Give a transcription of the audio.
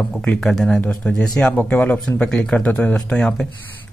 आपको क्लिक कर देना है दोस्तों। जैसे आप ओके वाले ऑप्शन पर क्लिक करते हो तो दोस्तों यहाँ पे